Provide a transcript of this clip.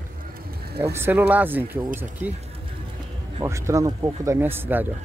É o celularzinho que eu uso aqui, mostrando um pouco da minha cidade, ó.